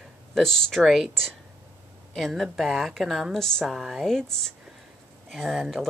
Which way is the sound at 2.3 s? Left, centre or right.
Centre.